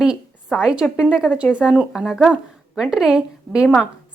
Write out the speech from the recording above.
సాయి చెప్పిందే కదా చేశాను అనగా వెంటనే భీమా.